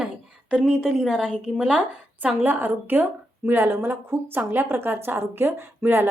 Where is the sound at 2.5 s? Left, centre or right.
Right.